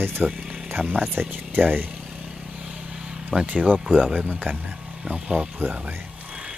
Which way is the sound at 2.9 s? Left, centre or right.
Centre.